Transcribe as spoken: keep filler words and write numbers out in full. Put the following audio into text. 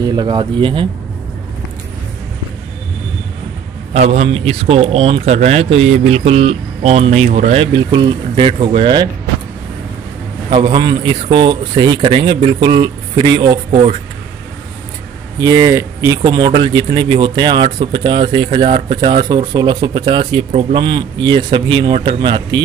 ये लगा दिए हैं। अब हम इसको ऑन कर रहे हैं तो ये बिल्कुल ऑन नहीं हो रहा है, बिल्कुल डेड हो गया है। अब हम इसको सही करेंगे बिल्कुल free of cost. ये इको मॉडल जितने भी होते हैं आठ सौ पचास, एक हज़ार पचास और सोलह सौ पचास, ये प्रॉब्लम ये सभी इन्वर्टर में आती है।